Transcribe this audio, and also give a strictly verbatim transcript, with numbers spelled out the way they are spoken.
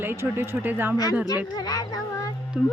लई छोटे छोटे जांभळं धरलेत. घराजवळ. तुम.